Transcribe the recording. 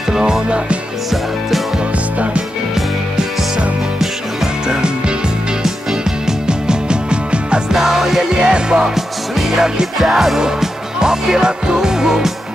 Trona, zato osta samo šarlatan. A znao je lijepo svirat gitaru, opjevat tugu.